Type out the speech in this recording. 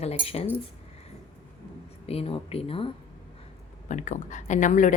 Collections வேணும் அப்படின்னா பண்ணிக்கோங்க. அண்ட் நம்மளோட